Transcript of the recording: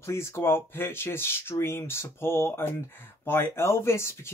Please go out, purchase, stream, support, and buy Elvis, because